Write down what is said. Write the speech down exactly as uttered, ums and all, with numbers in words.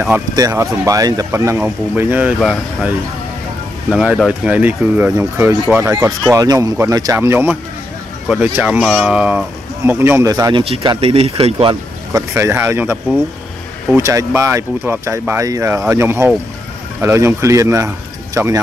អត់ផ្ទះអត់សំបែងតែប៉ុណ្្នឹងអ៊ំពូមីងអើយបាទហើយហ្នឹងហើយដោយថ្ងៃនេះគឺខ្ញុំឃើញគាត់ហើយគាត់ស្គាល់ខ្ញុំគាត់នៅចាំខ្ញុំគាត់នៅចាំមុខខ្ញុំដោយសារខ្ញុំជិះកាត់ទីនេះឃើញគាត់គាត់ស្រែកហៅខ្ញុំថាពូពូចែកបាយពូធ្លាប់ចែកបាយឲ្យខ្ញុំហូបឥឡូវខ្ញុំឃ្លានណាចង់ញ៉ាំ។